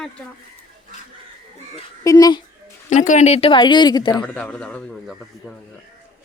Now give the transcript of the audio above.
പിന്നെ നിനക്ക് വേണ്ടിയിട്ട് വഴി ഒരുക്കി തരാം. അവിടെ അവിടെ അവിടെ പോയി അവിടെ പിടിക്കാൻ.